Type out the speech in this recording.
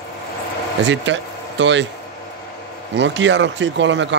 Ja sitten toi, mulla on kierroksia 3,